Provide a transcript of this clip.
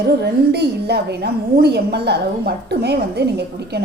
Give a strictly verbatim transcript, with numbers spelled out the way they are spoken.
வெறும் ரெண்டு இல்லை அப்படின்னா மூணு எம்எல் அளவு மட்டுமே வந்து நீங்கள் குடிக்கணும்.